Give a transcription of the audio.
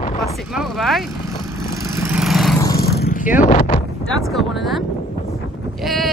Classic motorbike. Cute. Dad's got one of them. Yay!